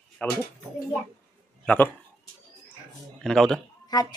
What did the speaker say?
काय बोलतो? दाखव. यानं काय होतं? हात.